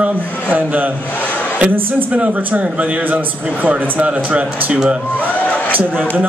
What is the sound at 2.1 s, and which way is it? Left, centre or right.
Speech, right.